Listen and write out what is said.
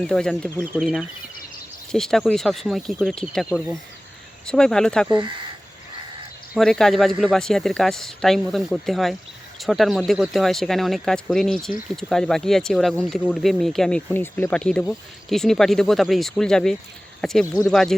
অজান্তে ভুল করি না, চেষ্টা করি সব সময় কী করে ঠিকঠাক করব। সবাই ভালো থাকো। ঘরে কাজ বাজগুলো বাসি হাতের কাজ টাইম মতন করতে হয়, 6টার মধ্যে করতে হয়। সেখানে অনেক কাজ করে নিয়েছি, কিছু কাজ বাকি আছে। ওরা ঘুম থেকে উঠবে, মেয়েকে আমি এক্ষুনি স্কুলে পাঠিয়ে দেবো, টিউশনি পাঠিয়ে দেবো, তারপরে স্কুল যাবে। আজকে বুধবার।